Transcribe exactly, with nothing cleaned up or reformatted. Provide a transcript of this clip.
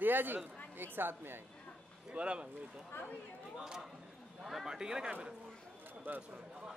दिया जी एक साथ में आए। स्वरा मैम इथं. पाठी घे ना कॅमेरा बस.